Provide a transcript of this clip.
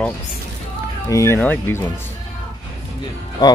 And I like these ones. Yeah. Oh.